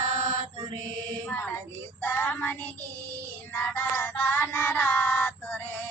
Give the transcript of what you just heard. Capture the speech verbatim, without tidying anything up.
ರಾತುರಿ. ಮಡದಿದ್ದ ಮನೆಗೆ ನಡದಾನ ರಾತುರೆ.